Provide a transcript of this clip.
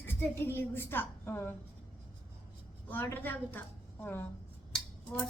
6:30కి లెగుస్తా. Water తాగుతా. Water.